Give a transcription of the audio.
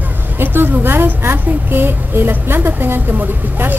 Estos lugares hacen que las plantas tengan que modificar.